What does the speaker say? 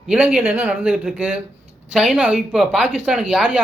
இலங்கையில் என்ன நடந்துக்கிட்டு இருக்கு, சைனா இப்போ பாகிஸ்தானுக்கு யார் யார்.